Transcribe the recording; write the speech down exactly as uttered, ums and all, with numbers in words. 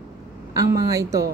Ang mga ito.